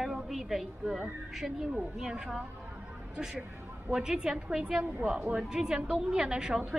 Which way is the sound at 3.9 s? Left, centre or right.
Centre.